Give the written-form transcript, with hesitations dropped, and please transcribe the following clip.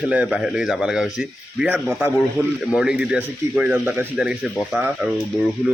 বাহিৰলৈকে যাব লগা হৈছে। বিৰাট বতাহ বৰষুণ, মৰ্ণিং ডিউটি আছে, কি কৰি যাম তাকে চিন্তা লাগিছে। বতাহ আৰু বৰষুণো।